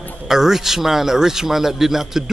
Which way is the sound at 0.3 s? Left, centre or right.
Centre.